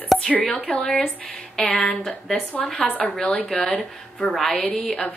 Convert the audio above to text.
serial killers, and this one has a really good variety of